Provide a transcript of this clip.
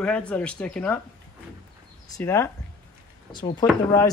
Heads that are sticking up. See that? So we'll put the riser.